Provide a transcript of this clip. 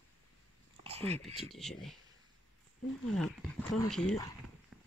Un petit déjeuner. Voilà, tranquille.